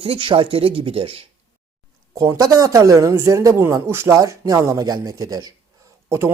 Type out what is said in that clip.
Elektrik şalteri gibidir. Kontak anahtarlarının üzerinde bulunan uçlar ne anlama gelmektedir?